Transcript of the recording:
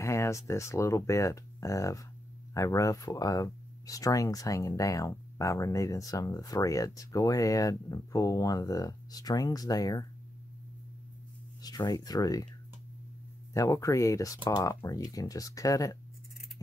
Has this little bit of a rough of strings hanging down by removing some of the threads. Go ahead and pull one of the strings there straight through. That will create a spot where you can just cut it.